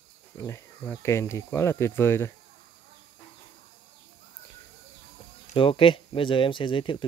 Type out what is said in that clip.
Đây, hoa kèn thì quá là tuyệt vời rồi. Rồi ok, bây giờ em sẽ giới thiệu.